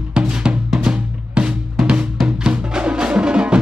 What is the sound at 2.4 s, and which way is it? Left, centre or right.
Music, right.